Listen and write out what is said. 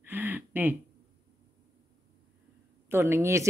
นี่ ต้นหนึ่ง